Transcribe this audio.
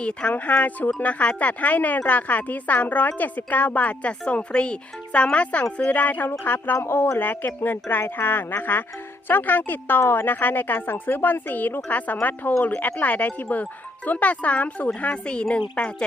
ทั้ง 5 ชุดนะคะ จัดให้ในราคาที่ 379 บาทจัดส่งฟรี สามารถสั่งซื้อได้ทั้งลูกค้าพร้อมโอนและเก็บเงินปลายทางนะคะ ช่องทางติดต่อนะคะ ในการสั่งซื้อบอนสีลูกค้าสามารถโทรหรือ add ไลน์ได้ที่เบอร์ 08305418